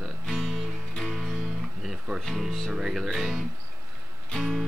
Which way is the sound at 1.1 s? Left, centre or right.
Centre.